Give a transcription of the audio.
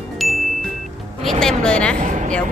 นี่เต็มเลยนะ เดี๋ยว